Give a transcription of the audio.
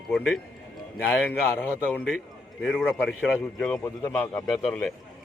పోండి, న్యాయంగా అర్హత ఉండి మీరు కూడా పరీక్ష రాసి ఉద్యోగం పొందితే మాకు అభ్యంతరం లే.